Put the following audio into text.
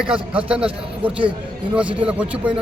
కష్ట నష్టాల గురించి యూనివర్సిటీలకు వచ్చిపోయిన.